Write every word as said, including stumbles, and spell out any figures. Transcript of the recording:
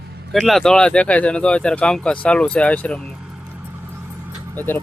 કેટલા ધોળા દેખાય છે. અને તો અત્યારે કામકાજ ચાલુ છે આશ્રમનું અત્યારે.